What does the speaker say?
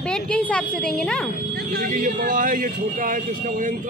Wait के हिसाब से देंगे ना? देखिए ये बड़ा है, ये छोटा है, तो इसका वजन।